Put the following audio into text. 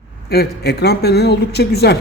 Evet, ekran paneli oldukça güzel.